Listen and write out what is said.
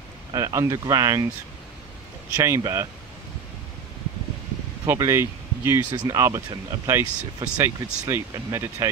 An underground chamber, probably used as an abaton, a place for sacred sleep and meditation.